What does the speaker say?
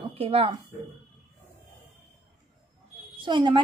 ஓகேவா? ஸோ இந்த மாதிரி.